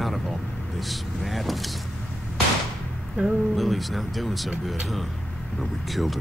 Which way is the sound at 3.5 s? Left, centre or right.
Centre.